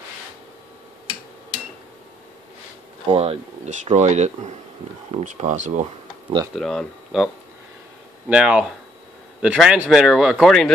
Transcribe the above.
Or I destroyed it. It's possible. Left it on. Oh. Now, the transmitter, according to